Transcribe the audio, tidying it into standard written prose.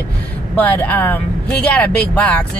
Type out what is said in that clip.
But he got a big box.